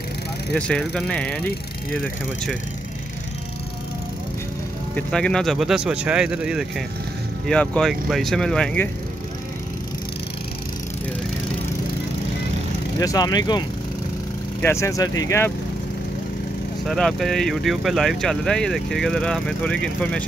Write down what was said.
ये सेल करने आए हैं जी। ये देखें बच्चे, कितना कितना ज़बरदस्त बच्चा है इधर। ये देखें, ये आपको एक भाई से मिलवाएंगे। ये देखें जी। जी अस्सलाम वालेकुम, कैसे हैं सर? ठीक हैं आप? सर आपका ये यूट्यूब पे लाइव चल रहा है, ये देखिएगा ज़रा, हमें थोड़ी इन्फॉर्मेशन।